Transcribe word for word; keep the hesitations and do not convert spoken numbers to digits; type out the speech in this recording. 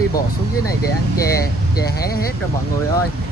Đi bộ xuống dưới này để ăn chè, chè hé hết rồi mọi người ơi.